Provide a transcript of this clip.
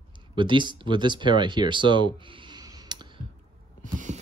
With this pair right here. So.